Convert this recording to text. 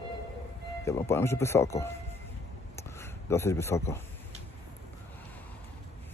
Ja wam powiem, że wysoko. Dosyć wysoko.